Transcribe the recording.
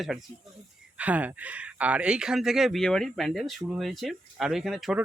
ছাড়ছি। হ্যাঁ, আর এইখান থেকে বিয়েবাড়ির প্যান্ডেল শুরু হয়েছে। আর ওইখানে ছোট।